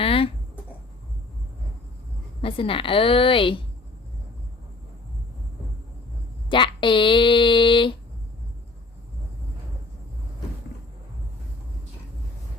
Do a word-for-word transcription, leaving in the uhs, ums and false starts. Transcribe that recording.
วาสนาเอ้ย จะเอ